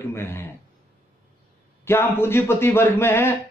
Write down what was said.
में हैं? क्या हम पूंजीपति वर्ग में हैं?